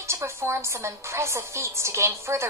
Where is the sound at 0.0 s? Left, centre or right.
Right.